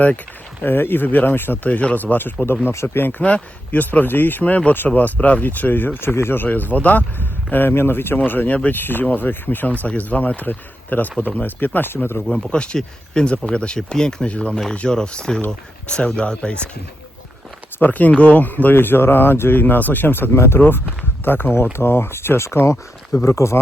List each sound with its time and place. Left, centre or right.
0.6 s speech: left
1.7 s speech: left
3.2 s speech: left
6.0 s speech: left
8.2 s speech: left
12.5 s speech: centre
17.7 s speech: left
21.2 s speech: left